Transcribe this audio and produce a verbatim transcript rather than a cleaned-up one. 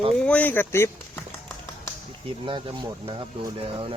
อ้ยกระติบ พี่ติ๊บน่าจะหมดนะครับดูแล้วนะ